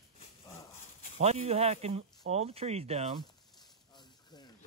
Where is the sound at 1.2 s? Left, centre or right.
Right.